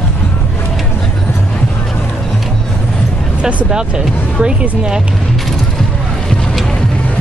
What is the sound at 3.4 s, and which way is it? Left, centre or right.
Music, right.